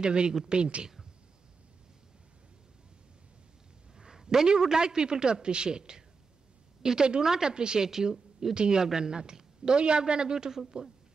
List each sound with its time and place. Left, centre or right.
0.0 s speech: right
4.0 s a man's voice: right
7.5 s a woman's voice: right